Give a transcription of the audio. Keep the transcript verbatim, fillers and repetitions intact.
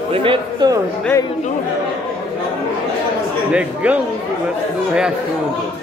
Primeiro torneio do Negão do, do Riacho Fundo.